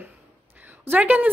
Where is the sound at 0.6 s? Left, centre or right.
Right.